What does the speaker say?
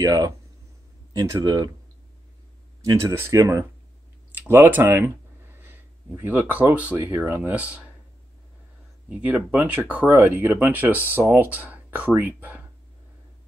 Into the skimmer. A lot of time, if you look closely here on this, you get a bunch of crud, you get a bunch of salt creep.